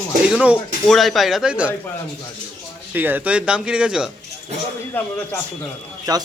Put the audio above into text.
এইগুলো ওড়াই পায়রা, তাই তো? ওরাই পায়রা মতো আছে। ঠিক আছে, তো এর দাম কি রেখেছো? ওটা বেশি দাম, ওটা 400 টাকা দাম। 400।